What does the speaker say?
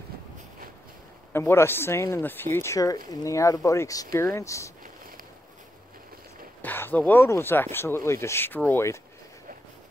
And what I've seen in the future in the out-of-body experience, the world was absolutely destroyed.